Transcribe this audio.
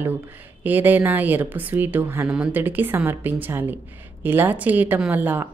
ఏదైనా ఎరుపు స్వీటు హనుమంతుడికి సమర్పించాలి. ఇలా చేయటం వల్ల.